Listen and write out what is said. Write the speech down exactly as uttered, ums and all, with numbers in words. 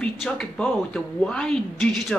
We talk about the why digital.